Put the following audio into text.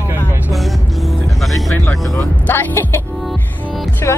Var det ikke planlagt, eller hvad? Nej. Det var.